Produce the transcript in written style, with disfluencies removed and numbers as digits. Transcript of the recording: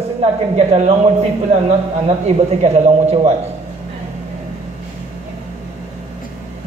That can get along with people and not able to get along with your wife.